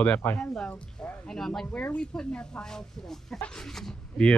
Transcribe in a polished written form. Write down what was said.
That pile. Hello. I know. I'm like, where are we putting our pile today?